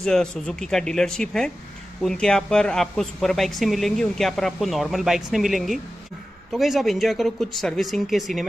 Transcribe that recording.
Suzuki का dealership है। उनके यहाँ पर आपको सुपर बाइक्स ही मिलेंगी, उनके यहाँ पर आपको नॉर्मल बाइक्स नहीं मिलेंगी। तो गाइस आप एंजॉय करो कुछ सर्विसिंग के सिनेमा।